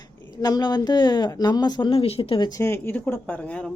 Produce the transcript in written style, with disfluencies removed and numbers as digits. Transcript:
நம்மளை வந்து நம்ம சொன்ன விஷயத்த வச்சு இது கூட பாருங்கள். ரொம்ப.